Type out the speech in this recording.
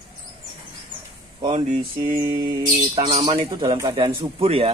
Kondisi tanaman itu dalam keadaan subur ya.